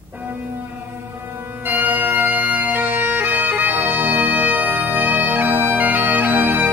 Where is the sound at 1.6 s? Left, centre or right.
Right.